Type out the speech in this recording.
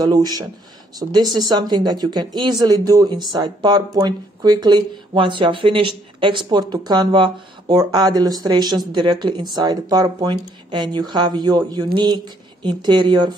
Solution. So this is something that you can easily do inside PowerPoint quickly. Once you are finished, export to Canva or add illustrations directly inside the PowerPoint, and you have your unique interior.